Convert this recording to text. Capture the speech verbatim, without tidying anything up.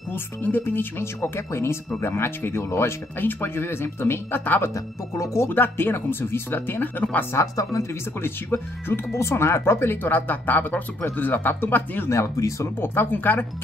Custo, independentemente de qualquer coerência programática e ideológica. A gente pode ver o exemplo também da Tabata. Pô, colocou o Datena como seu vice. O Datena, ano passado, estava na entrevista coletiva junto com o Bolsonaro. O próprio eleitorado da Tabata, os próprios apoiadores da Tabata estão batendo nela por isso, falando, pô, tava com um cara que